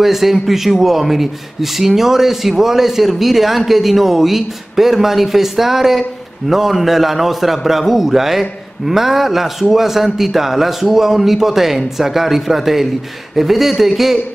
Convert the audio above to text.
Semplici uomini. Il Signore si vuole servire anche di noi per manifestare non la nostra bravura, ma la sua santità, la sua onnipotenza, cari fratelli. E vedete che